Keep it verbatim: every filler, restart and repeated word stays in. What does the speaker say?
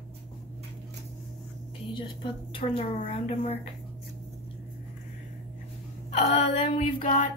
Can you just put turn them around a mark? Uh, then we've got